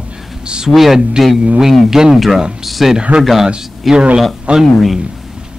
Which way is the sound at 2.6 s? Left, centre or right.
Centre.